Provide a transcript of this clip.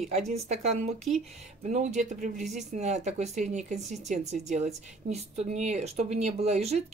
Один стакан муки, ну, где-то приблизительно такой средней консистенции делать, чтобы не было и жидких.